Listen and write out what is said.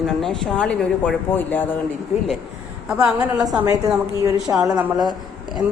ഷാളിനൊരു കുഴപ്പവും ഇല്ലാതെ കൊണ്ടിരിക്കും ഇല്ലേ. അപ്പോൾ അങ്ങനെയുള്ള സമയത്ത് നമുക്ക് ഈ ഒരു ഷാള് നമ്മൾ.